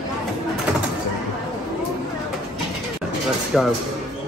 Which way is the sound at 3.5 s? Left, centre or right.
Centre.